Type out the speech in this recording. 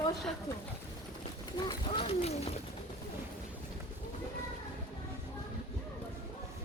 Naomi.